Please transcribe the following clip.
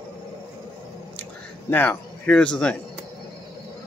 Now, here's the thing.